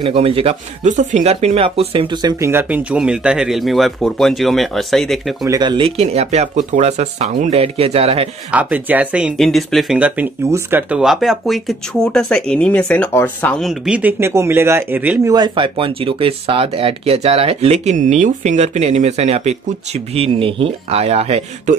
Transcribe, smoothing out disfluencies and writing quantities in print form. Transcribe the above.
देखने को मिल जाएगा। दोस्तों फिंगरप्रिंट में आपको same to same fingerprint जो मिलता है Realme UI 4.0 में वैसा ही देखने को मिलेगा, लेकिन यहाँ पे आपको थोड़ा सा साउंड ऐड किया जा रहा है। आप जैसे in display fingerprint use करते हो वहाँ पे आपको एक छोटा सा एनिमेशन और साउंड भी देखने को मिलेगा। Realme UI 5.0 के साथ ऐड किया जा रहा है, लेकिन new fingerprint animation यहाँ पे कुछ भी नहीं आया है। तो